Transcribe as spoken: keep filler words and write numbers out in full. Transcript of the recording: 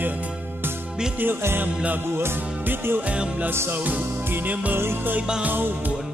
Biết yêu em là buồn, biết yêu em là sầu, kỷ niệm mới khơi bao muộn.